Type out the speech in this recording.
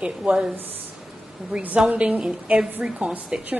It was resounding in every constituency.